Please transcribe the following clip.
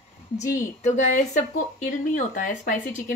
जी तो गाइस सबको इल्म ही होता है स्पाइसी चिकन।